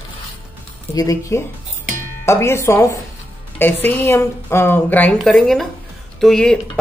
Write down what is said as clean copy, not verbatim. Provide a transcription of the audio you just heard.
ये देखिए, अब ये सौंफ ऐसे ही हम ग्राइंड करेंगे ना तो ये